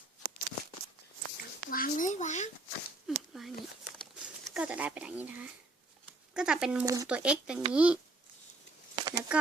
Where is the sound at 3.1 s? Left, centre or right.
Centre.